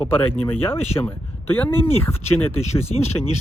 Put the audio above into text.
Попередніми явищами, то я не міг вчинити щось інше, ніж.